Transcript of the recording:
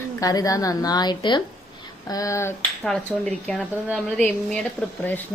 കറി ഇതാ നന്നായിട്ട് തിളച്ചുകൊണ്ടിരിക്കുകയാണ്. അപ്പോൾ നമ്മൾ രമ്യയുടെ പ്രിപ്പറേഷൻ.